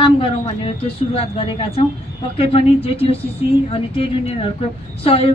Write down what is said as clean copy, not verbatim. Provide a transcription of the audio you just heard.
काम गरौँ भनेर त्यो सुरुवात गरेका छौँ। पक्कै पनि जेटियुसिसी अनि ट्रेड युनियनहरूको सहयोग।